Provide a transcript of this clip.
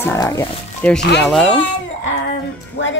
Not out yet. There's yellow. And then, what